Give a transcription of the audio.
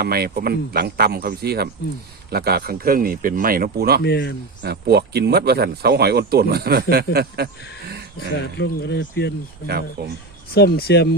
ใหม่เพราะมันหลังต่ำครับพี่ครับ แล้วก็ข้างเทิงนี่เป็นไม้เนาะปูเนาะ แม่น ปวกกินหมดว่าซั่นเสาหอยอ้นต้นมา ขาดลงก็เลยเปลี่ยน ครับผม ซ่อมแซม